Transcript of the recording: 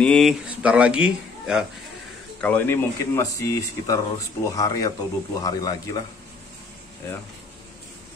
Ini sebentar lagi ya. Kalau ini mungkin masih sekitar 10 hari atau 20 hari lagi lah ya.